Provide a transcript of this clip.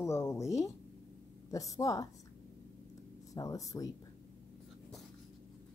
Slowly, the sloth fell asleep.